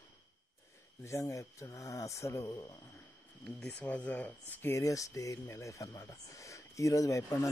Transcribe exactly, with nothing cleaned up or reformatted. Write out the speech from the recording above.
నిజంగా చెప్తున్నా, అసలు this was the scariest day in my life అనమాట. ఈరోజు భయపడినా.